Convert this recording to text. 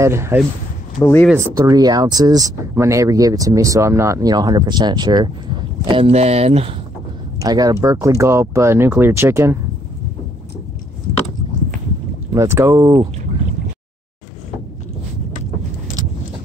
I believe it's 3 ounces. My neighbor gave it to me, so I'm not, 100% sure. And then I got a Berkeley Gulp nuclear chicken. Let's go.